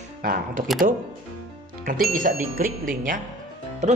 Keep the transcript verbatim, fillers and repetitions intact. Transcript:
Nah, untuk itu nanti bisa diklik linknya. Terus.